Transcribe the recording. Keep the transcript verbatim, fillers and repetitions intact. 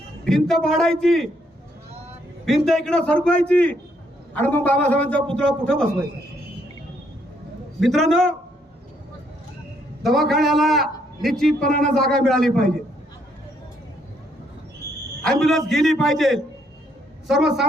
भिंत पाडायची, भिंत इकडे सरकवायची आणि मग बाबासाहेबांचा पुतळा कुठं बसवायचा? मित्रांनो, दवाखान्याला निश्चितपणानं जागा मिळाली पाहिजे, अँब्युलन्स गेली पाहिजे. सर्व.